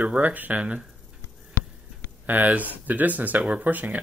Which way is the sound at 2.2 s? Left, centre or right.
Right.